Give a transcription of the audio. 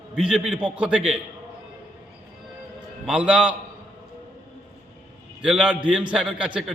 বিজেপির পক্ষ থেকে মালদা জেলার ডিএম সাহেবের কাছে একটা